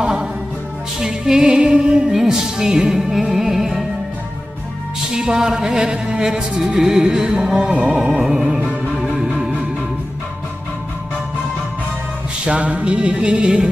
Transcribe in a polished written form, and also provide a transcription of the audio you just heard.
しんしん縛れて積もる。三味。